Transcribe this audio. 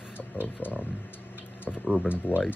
of urban blight.